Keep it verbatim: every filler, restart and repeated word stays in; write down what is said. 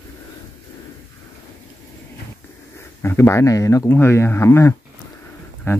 À, cái bãi này nó cũng hơi hẩm ha. À,